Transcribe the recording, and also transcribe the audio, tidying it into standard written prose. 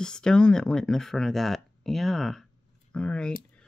The stone that went in the front of that. Yeah. All right.